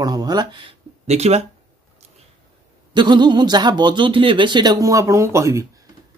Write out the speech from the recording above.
କ'ଣ ହବ ହେଲା, ଦେଖିବା। ଦେଖନ୍ତୁ, ମୁଁ ଯାହା ବଜଉଥିଲି ଏବେ ସେଇଟାକୁ ମୁଁ ଆପଣଙ୍କୁ କହିବି।